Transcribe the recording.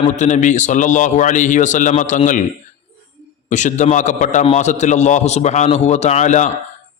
മുത്തുനബി സല്ലല്ലാഹു അലൈഹി വസല്ലമ തങ്ങൾ വിശുദ്ധമാക്കപ്പെട്ട മാസത്തിൽ അല്ലാഹു സുബ്ഹാനഹു വ തആല.